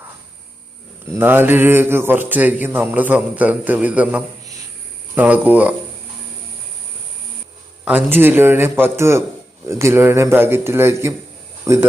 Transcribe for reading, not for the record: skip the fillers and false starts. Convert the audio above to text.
4 രൂപയ്ക്ക് കുറച്ചായിരിക്കും നമ്മുടെ സംസ്ഥാനത്ത് വിതരണം നടക്കുക. 5 കിലോയുടെയും 10 കിലോയുടെയും പാക്കറ്റിലായിരിക്കും വിതരണം.